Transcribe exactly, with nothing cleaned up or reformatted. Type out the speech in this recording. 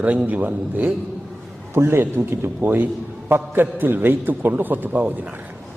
இறங்கி வந்து பிள்ளையை தூக்கிட்டு போய் பக்கத்தில் வைத்து கொண்டு ஹுத்பா ஓதினார்கள்.